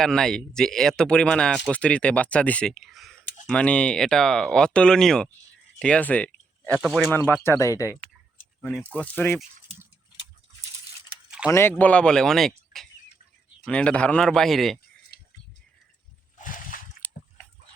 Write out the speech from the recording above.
নাই যে এত পরিমাণ কস্তুরিতে বাচ্চা দিছে, মানে এটা অতুলনীয়, ঠিক আছে? এত পরিমাণ বাচ্চা দেয় এটাই, মানে কস্তুরি অনেক বলা বলে অনেক, মানে এটা ধারণার বাহিরে।